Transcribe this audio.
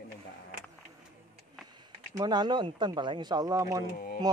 Mon anu enten palèng, insyaallah mon.